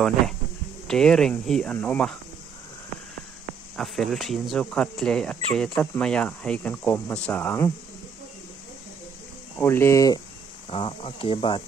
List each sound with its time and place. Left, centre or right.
0.8 s speech: centre
3.7 s speech: centre
9.6 s speech: centre